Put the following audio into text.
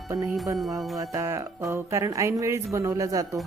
आपणही बनवावं आता, कारण ऐनवेळीच बनवला जातो.